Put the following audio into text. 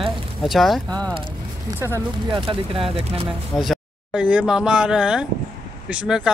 अच्छा है। हाँ, पीछे से लुक भी अच्छा दिख रहा है देखने में। अच्छा, ये मामा आ रहे हैं, इसमें।